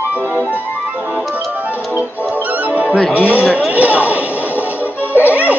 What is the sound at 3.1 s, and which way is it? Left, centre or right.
Speech, right.